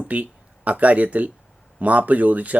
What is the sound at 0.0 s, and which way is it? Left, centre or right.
Speech, right.